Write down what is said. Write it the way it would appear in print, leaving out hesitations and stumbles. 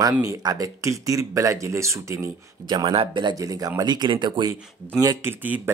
Maa min a bɛ culture bɛɛ lajɛlen soutenir jamana bɛɛ lajɛlen kan, Mali kelen tɛ koyi, diɲɛ culture bɛɛ.